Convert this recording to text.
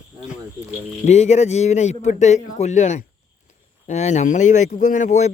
ഭീകര ജീവിനെ ഇപ്പിട്ട് കൊല്ലുകയാണ്. നമ്മൾ ഈ ബൈക്കൊക്കെ ഇങ്ങനെ പോയപ്പോൾ.